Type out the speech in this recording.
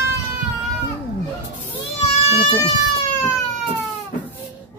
Ano po?